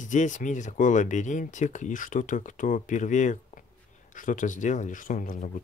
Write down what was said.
Здесь в мире такой лабиринтик, и что-то кто первее что-то сделали, что нужно будет.